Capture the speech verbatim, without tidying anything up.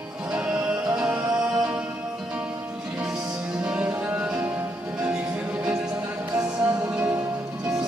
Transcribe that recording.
Dime si es verdad, me dijeron que te estás casando.